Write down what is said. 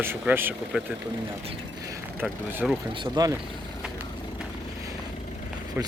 Що краще купити і поміняти. Так, друзі, рухаємося далі.